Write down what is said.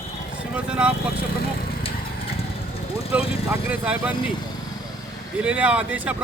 शिवसेना पक्षप्रमुख उद्धवजी ठाकरे साहेबांनी दिलेल्या आदेशाप्रमाणे.